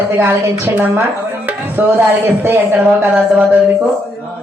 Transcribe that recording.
ఆలకించండి అమ్మా. సోది ఆలకిస్తే వెంకటబాబు కథ అర్థమవుతుంది మీకు.